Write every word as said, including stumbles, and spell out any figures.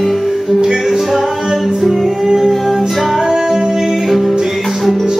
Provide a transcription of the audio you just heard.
คือฉันเสียใจ ที่ฉัน